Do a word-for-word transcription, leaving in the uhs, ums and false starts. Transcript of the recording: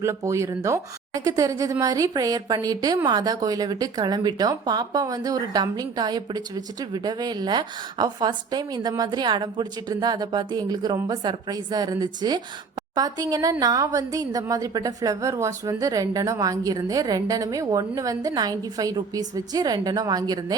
போயிருந்தோம். எனக்கு தெரிஞ்சது மாதிரி ப்ரேயர் பண்ணிட்டு மாதா கோயிலை விட்டு கிளம்பிட்டோம். பாப்பா வந்து ஒரு டம்ப்ளிங் டாயை பிடிச்சி வச்சுட்டு விடவே இல்லை. அவள் ஃபர்ஸ்ட் டைம் இந்த மாதிரி அடம் பிடிச்சிட்டு இருந்தா. அதை பார்த்து எங்களுக்கு ரொம்ப சர்ப்ரைஸாக இருந்துச்சு. பார்த்தீங்கன்னா நான் வந்து இந்த மாதிரிப்பட்ட ஃப்ளவர் வாஷ் வந்து ரெண்டெண்ணம் வாங்கியிருந்தேன். ரெண்டெண்ணுமே ஒன்று வந்து ninety five rupees வச்சு ரெண்டெண்ணம் வாங்கியிருந்தேன்.